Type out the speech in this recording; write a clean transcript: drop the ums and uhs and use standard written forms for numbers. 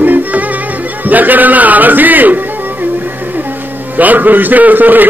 ఎక్కడన్నా అలసి గాడ్పులు విసిరేస్తున్నారు.